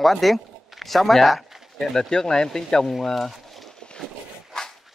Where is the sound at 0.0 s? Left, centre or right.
Centre.